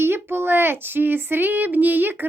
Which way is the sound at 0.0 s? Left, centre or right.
Right.